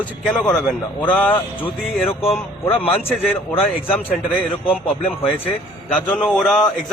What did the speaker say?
বলছি কেন করাবেন না? ওরা যদি এরকম, ওরা মানছে যে ওরা এক্সাম সেন্টারে এরকম প্রবলেম হয়েছে, যার জন্য ওরা এক্সাম।